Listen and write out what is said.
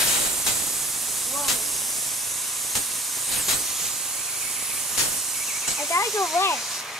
Whoa. I gotta go away.